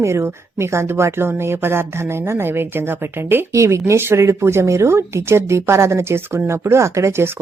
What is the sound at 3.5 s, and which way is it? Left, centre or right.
Speech, right.